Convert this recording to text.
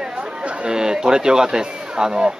取れてよかったです。